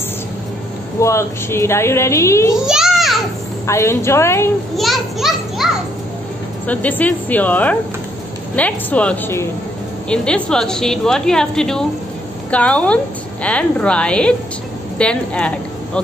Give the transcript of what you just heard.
Worksheet. Are you ready? Yes! Are you enjoying? Yes, yes, yes! So this is your next worksheet. In this worksheet, what you have to do? Count and write, then add.